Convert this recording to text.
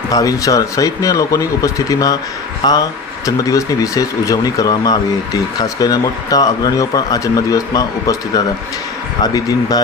Bhavin sir સહિતના લોકોની ઉપસ્થિતિમાં આ જન્મદિવસની વિશેષ ઉજવણી કરવામાં આવી હતી. ખાસ કરીને મોટા અગ્રણીઓ પણ આ જન્મદિવસમાં ઉપસ્થિત હતા. આબિદીનભાઈ.